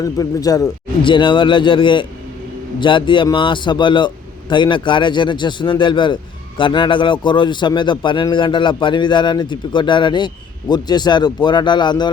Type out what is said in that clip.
పిలుపునిచ్చారు. జనవరిలో జరిగే జాతీయ మహాసభలో తగిన కార్యాచరణ చేస్తుందని తెలిపారు. కర్ణాటకలో ఒక్కరోజు సమ్మెతో 12 గంటల పని విధానాన్ని తిప్పికొట్టారని గుర్తు చేశారు. పోరాటాలు, ఆందోళన.